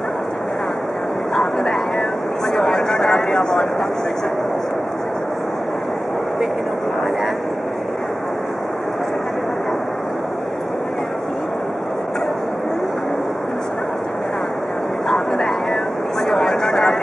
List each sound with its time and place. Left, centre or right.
1.3 s vehicle: centre
15.0 s vehicle: centre